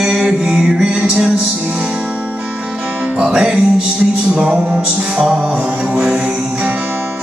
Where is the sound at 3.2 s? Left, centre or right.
Centre.